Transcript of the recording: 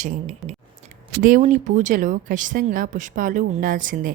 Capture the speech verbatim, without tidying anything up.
చేయండి. దేవుని పూజలో ఖచ్చితంగా పుష్పాలు ఉండాల్సిందే.